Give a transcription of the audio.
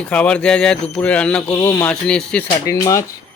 খাবার দেওয়া যায়। দুপুরে রান্না করব, মাছ নিয়ে এসেছি, সাটিন মাছ।